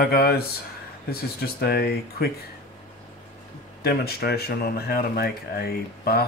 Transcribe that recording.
Hi guys, this is just a quick demonstration on how to make a